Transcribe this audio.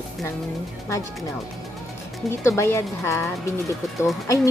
Ng Magic Melt. Hindi to bayad ha, binili ko to. I mean,